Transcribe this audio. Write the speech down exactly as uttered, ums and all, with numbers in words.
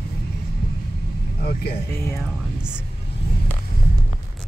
Okay. V Ellens.